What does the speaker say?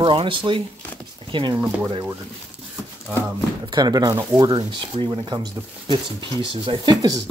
Honestly, I can't even remember what I ordered. I've kind of been on an ordering spree when it comes to bits and pieces. I think this is